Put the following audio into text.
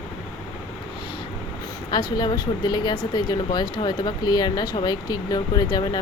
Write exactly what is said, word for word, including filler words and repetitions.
আসলে আমার সর্দি লেগে আছে, তো এই জন্য ভয়েসটা হয়তো বা ক্লিয়ার না, সবাই একটু ইগনোর করে যাবেন।